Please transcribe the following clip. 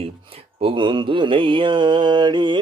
புகுந்து நெய்யாடி.